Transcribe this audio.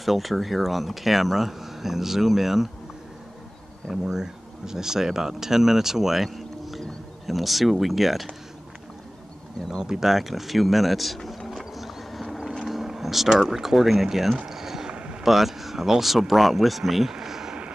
Filter here on the camera and zoom in, and we're, as I say, about 10 minutes away, and we'll see what we get. And I'll be back in a few minutes and start recording again. But I've also brought with me